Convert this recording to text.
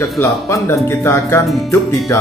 Kegelapan dan kita akan hidup di